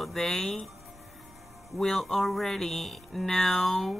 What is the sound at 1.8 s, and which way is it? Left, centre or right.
Music, centre.